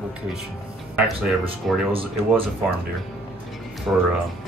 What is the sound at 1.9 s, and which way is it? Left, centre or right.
Speech, centre.